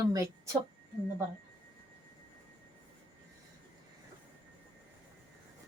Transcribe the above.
മെച്ചം എന്ന് പറയാം.